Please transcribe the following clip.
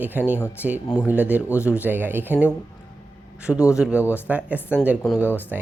এখানেই হচ্ছে মহিলাদের অজুর জায়গা। এখানেও শুধু অজুর ব্যবস্থা, এস্তেঞ্জার কোনো ব্যবস্থা।